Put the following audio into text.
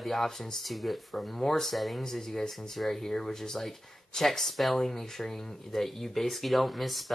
The options to get from more settings, as you guys can see right here, which is like check spelling, make sure that you basically don't misspell.